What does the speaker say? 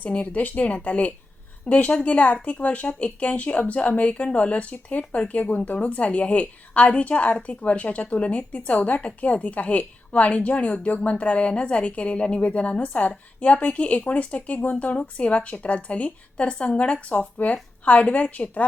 निर्देश देण्यात आले. देशात गेल्या आर्थिक वर्षात 81 अब्ज अमेरिकन डॉलर्सची थेट परकीय गुंतवणूक झाली आहे. आधीच्या आर्थिक वर्षाच्या तुलनेत ती 14% अधिक आहे. वाणिज्य आणि उद्योग मंत्रालयानं जारी केलेल्या निवेदनानुसार यापैकी 19% गुंतवणूक सेवा क्षेत्रात झाली, तर संगणक, सॉफ्टवेअर, हार्डवेअर क्षेत्रात.